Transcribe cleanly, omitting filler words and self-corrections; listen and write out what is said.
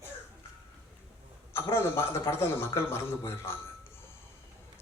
அப்புறம் அந்த படத்தை அந்த மக்கள் மறந்து போயிடுறாங்க.